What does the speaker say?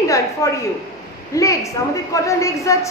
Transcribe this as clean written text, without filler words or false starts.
Done for you. Legs, আমাদের কটা legs আছে?